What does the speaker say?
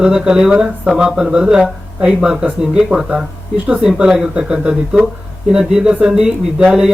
ಕಲೇವರ, ಸಮಾಪನ ಬರೆದ್ರ 5 Marcus ನಿಮ್ಗೆ ಕೊಡ್ತಾರೆ. ಇಷ್ಟು ಸಿಂಪಲ್ ಆಗಿರ್ತಕ್ಕಂಥದ್ದಿತ್ತು. ಇನ್ನು ದೀರ್ಘ ಸಂಧಿ, ವಿದ್ಯಾಲಯ.